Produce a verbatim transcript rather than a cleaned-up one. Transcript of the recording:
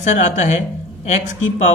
Answer आता है x की पावर।